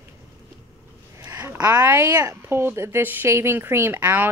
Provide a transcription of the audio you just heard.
I pulled this shaving cream out.